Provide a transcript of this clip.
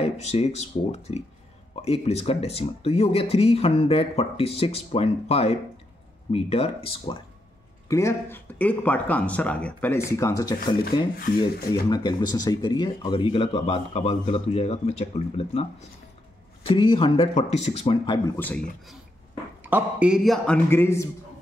643 और एक प्लेस का डेसिमल, तो ये हो गया 346.5 metre square. Clear? तो एक पार्ट का आंसर आ गया। पहले इसी का आंसर चेक कर लेते हैं कि ये हमने कैलकुलेशन सही करी है। अगर ये गलत बाद का बाद गलत हो जाएगा तो मैं चेक कर लूँ पहले इतना। 346.5 बिल्कुल सही है। अब एरिया अनग्रेज।